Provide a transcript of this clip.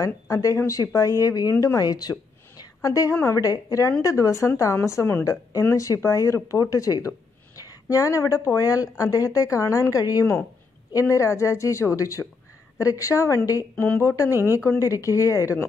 അദ്ദേഹം ശിപായിയെ വീണ്ടും അയച്ചു. അദ്ദേഹം അവിടെ 2 ദിവസം താമസമുണ്ട് എന്ന് ശിപായി റിപ്പോർട്ട് ചെയ്തു. ഞാൻ അവിടെ പോയാൽ അദ്ദേഹത്തെ കാണാൻ കഴിയുമോ എന്ന് രാജാജി ചോദിച്ചു. റിക്ഷാ വണ്ടി മുമ്പോട്ട് നീങ്ങിക്കൊണ്ടിരിക്കുകയായിരുന്നു.